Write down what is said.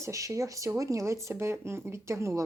Що я сьогодні ледь себе відтягнула.